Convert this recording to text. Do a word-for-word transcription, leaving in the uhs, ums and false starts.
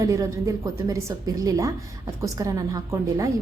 ಇರೋದ್ರಿಂದ ಇಲ್ಲಿ ಕೊತ್ತಂಬರಿ ಸೊಪ್ಪು ಇರಲಿಲ್ಲ, ಅದಕ್ಕೋಸ್ಕರ ನಾನು ಹಾಕ್ಕೊಂಡಿಲ್ಲ.